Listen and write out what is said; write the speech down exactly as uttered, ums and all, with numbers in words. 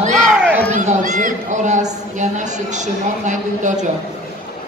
Obi Wałbrzych oraz Janasik Szymon, Najbój Dojo.